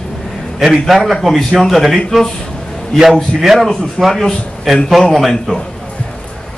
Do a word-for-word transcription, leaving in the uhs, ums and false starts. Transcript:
Evitar la comisión de delitos y auxiliar a los usuarios en todo momento.